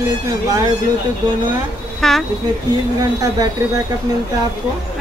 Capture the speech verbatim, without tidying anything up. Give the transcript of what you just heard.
इसमें wire Bluetooth दोनों है। हाँ। इसमें तीस घंटा बैटरी बैकअप मिलता है आपको।